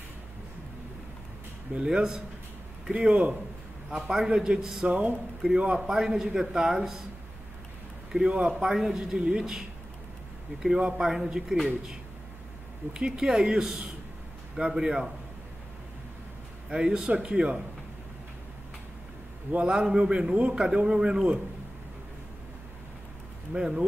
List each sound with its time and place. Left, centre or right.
1.9 s a man's voice: centre
3.9 s a man's voice: centre
4.8 s a man's voice: right
5.8 s a man's voice: centre
8.1 s a man's voice: centre
12.9 s a man's voice: centre
16.6 s a man's voice: centre
19.5 s a man's voice: centre
23.5 s a man's voice: centre